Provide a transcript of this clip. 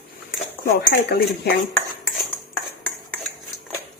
เว้าไทยก็ลิ้นแข็ง